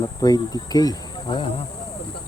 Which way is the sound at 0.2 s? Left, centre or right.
Centre.